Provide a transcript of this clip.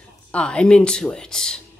I'm into it.